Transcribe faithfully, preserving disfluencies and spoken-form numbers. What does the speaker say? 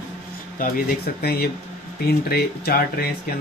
तो आप ये देख सकते हैं, ये तीन ट्रे चार ट्रे इसके अंदर।